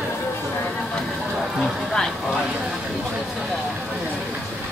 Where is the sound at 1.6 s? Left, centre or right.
Centre.